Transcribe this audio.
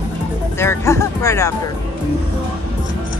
There, right after.